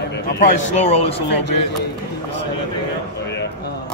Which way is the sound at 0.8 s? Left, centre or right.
Centre.